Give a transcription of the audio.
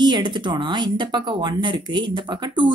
எடுத்துட்டோம்னா இந்த பக்கம் 1 இருக்கு, இந்த பக்கம் 2.